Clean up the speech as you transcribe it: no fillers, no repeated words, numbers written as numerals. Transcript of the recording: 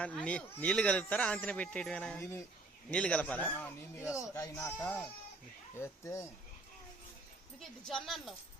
నీళ్ళు కలుపుతారా, ఆంతనే పెట్టేయడమేనా? నీళ్ళు కలపాలా? నీళ్ళు అయినాక వేస్తే. ఇది జొన్న అన్నం.